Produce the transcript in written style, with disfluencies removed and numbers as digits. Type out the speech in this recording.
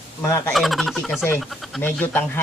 Mga ka-MVP, kasi medyo tanghali.